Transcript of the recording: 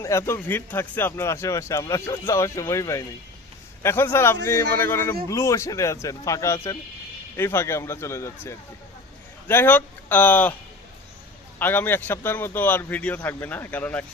এত ভিড় থাকছে আপনার আশেপাশে, আমরা আসলে যাওয়ার সময় পাইনি। এখন স্যার আপনি মনে করেন ব্লু ওশেনে আছেন, ফাঁকা আছেন, এই ফাঁকে আমরা চলে যাচ্ছি আর কি। যাই হোক, আগামী এক সপ্তাহের মতো আর ভিডিও থাকবে না, কারণ এক